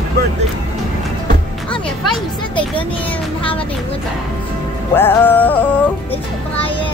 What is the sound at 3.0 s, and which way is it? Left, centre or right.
Music, centre.